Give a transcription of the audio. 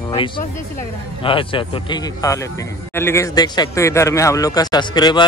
जैसे लग रहा है। अच्छा तो ठीक है, खा लेते हैं। गाइस देख सकते हो इधर में हम लोग का सब्सक्राइबर।